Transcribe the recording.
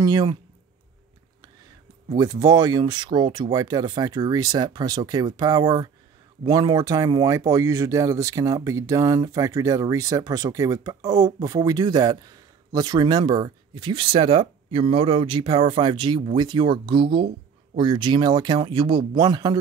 With volume, scroll to wipe data factory reset, press OK with power. One more time, wipe all user data. This cannot be done. Factory data reset, press OK with, oh, before we do that, let's remember, if you've set up your Moto G Power 5G with your Google or your Gmail account, you will 100%